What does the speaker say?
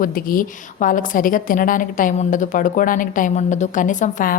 కొద్దికి వాళ్ళకి సరిగా తినడానికి టైం ఉండదు, పడుకోవడానికి టైం ఉండదు, కనీసం.